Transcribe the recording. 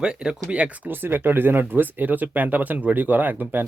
এটা খুবই এক্সক্লুসিভ একটা ডিজাইনার ড্রেস। এটা হচ্ছে প্যান্টটা পাচ্ছেন রেডি করা, একদম প্যান্ট।